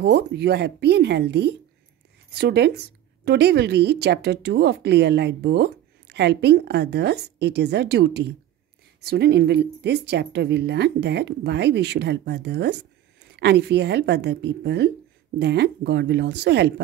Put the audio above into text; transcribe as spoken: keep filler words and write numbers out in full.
Hope you are happy and healthy. Students, today we'll read chapter two of Clear Light book, Helping Others, It is a Duty. Student, in this chapter we'll learn that why we should help others, and if we help other people, then God will also help us.